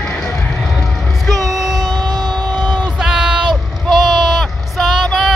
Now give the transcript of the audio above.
School's out for summer!